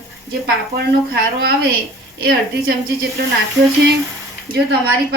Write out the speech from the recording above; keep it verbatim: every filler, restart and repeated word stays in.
જે પાપડનો ખારો આવે એ અડધી ચમચી જેટલો નાખ્યો છે. જો તમારી